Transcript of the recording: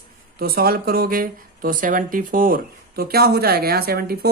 तो सॉल्व करोगे तो 74, तो क्या हो जाएगा यहाँ 74।